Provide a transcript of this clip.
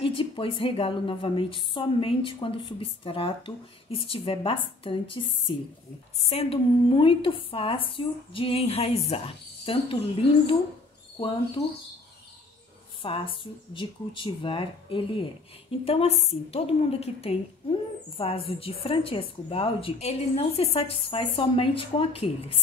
E depois regá-lo novamente somente quando o substrato estiver bastante seco. Sendo muito fácil de enraizar, tanto lindo quanto fácil de cultivar ele é. Então, assim, todo mundo que tem um vaso de Francesco Baldi, ele não se satisfaz somente com aqueles.